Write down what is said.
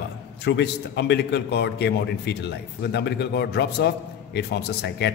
through which the umbilical cord came out in fetal life. When the umbilical cord drops off, it forms a cicatrix.